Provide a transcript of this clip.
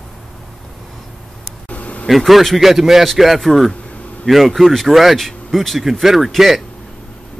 And of course, we got the mascot for, you know, Cooter's Garage, Boots the Confederate Cat.